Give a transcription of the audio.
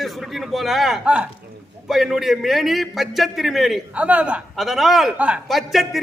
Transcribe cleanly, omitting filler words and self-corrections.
சுருட்டின்னு போல இப்ப என்னுடைய மேனி பச்சை திருமேனி. ஆமா. அதனால் பச்சை.